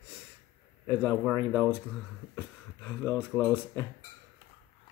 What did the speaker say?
Is wearing those clothes.